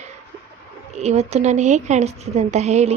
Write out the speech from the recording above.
ಇವತ್ತು ನಾನು ಹೇಗೆ ಕಾಣಿಸ್ತಿದೆ ಅಂತ ಹೇಳಿ.